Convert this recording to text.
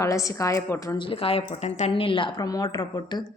அலசி காய போட்டுருன்னு சொல்லி காய போட்டேன். தண்ணி இல்லை. அப்புறம் மோட்டரை போட்டு.